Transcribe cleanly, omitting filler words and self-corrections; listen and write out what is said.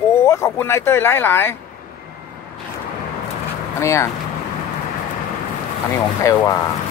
โอ้ยขอบคุณนายเต้ยหลายๆ อันนี้ของใครวะ